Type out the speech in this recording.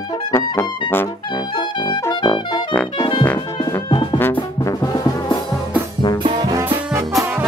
(no speech)